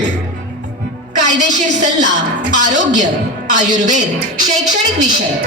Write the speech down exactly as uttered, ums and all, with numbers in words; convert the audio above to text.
कायदेशीर सल्ला, आरोग्य, आयुर्वेद, शैक्षणिक विषय.